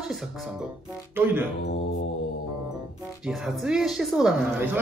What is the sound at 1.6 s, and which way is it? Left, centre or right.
Mantra, left.